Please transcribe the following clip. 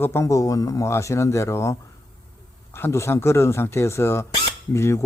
그 방법은 뭐 아시는 대로 한두 상 걸은 상태에서 밀고.